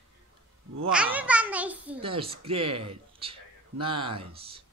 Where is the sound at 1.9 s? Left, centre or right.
Centre.